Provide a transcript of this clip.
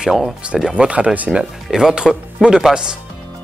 C'est-à-dire votre adresse email et votre mot de passe.